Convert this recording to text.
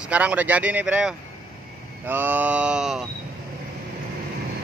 Sekarang udah jadi nih, Bro. Tuh.